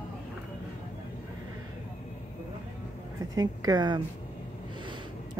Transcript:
I think